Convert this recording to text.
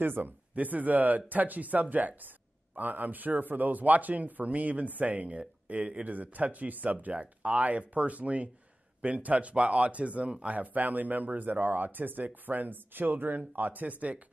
This is a touchy subject. I'm sure for those watching, for me even saying it, it is a touchy subject. I have personally been touched by autism. I have family members that are autistic, friends, children, autistic.